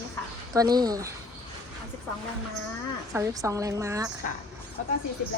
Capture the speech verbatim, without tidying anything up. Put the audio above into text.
ค่ะ ตัวนี้ สามสิบสองแรงม้า สามสิบสอง แรงม้า ค่ะ แล้วก็ สี่สิบ